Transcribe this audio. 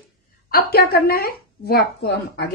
अब क्या करना है वो आपको हम आगे।